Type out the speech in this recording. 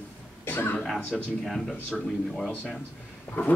Some of their assets in Canada, certainly in the oil sands. If we're